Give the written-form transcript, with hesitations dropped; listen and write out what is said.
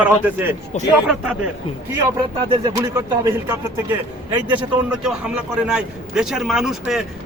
হতেছে। কি অপরাধ তাদের? কি অপরাধ তাদের যে গুলি করতে হবে হেলিকপ্টার থেকে? এই দেশে তো অন্য কেউ হামলা করে নাই, দেশের মানুষ হয়ে।